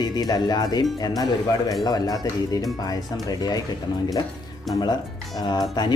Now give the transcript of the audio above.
രീതിയിലല്ലാതെയും എന്നാൽ ഒരുപാട് വെള്ളമല്ലാത്ത രീതിയിലും പായസം റെഡിയായി കിട്ടണമെങ്കിൽ നമ്മൾ തനി